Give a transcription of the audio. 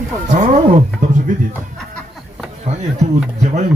O, dobrze wiedzieć. Panie, tu działają.